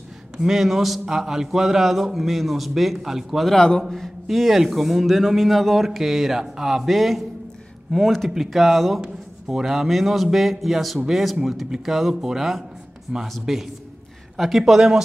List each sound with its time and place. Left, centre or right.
0.4 s a man's voice: centre
3.4 s a man's voice: centre
3.9 s a man's voice: centre